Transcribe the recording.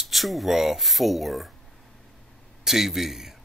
Too Raw 4 TV.